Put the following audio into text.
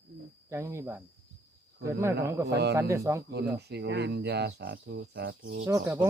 จังมีบ้าน เกิดมาก็ผมก็ฝันได้ 2 ปี คุณ แล้ว สิรินยาสาธุสาธุ แต่ว่าก็บ่